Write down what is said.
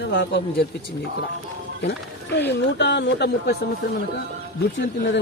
వ్యాపారం జరిపించింది ఇక్కడ. ఓకేనా? సో ఈ 130 సంవత్సరం మనకు దుర్చంతి.